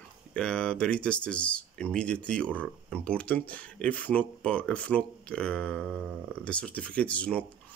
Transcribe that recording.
The retest is immediately or important. If not, the certificate is not.